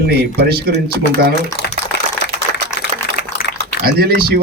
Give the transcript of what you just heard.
పరిష్కరించుకుంటాను. Anjali Shiva.